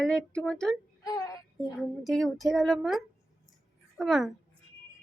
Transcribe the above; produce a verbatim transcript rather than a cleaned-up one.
একটু মতন ঘুম থেকে উঠে গেল মা। ও মা।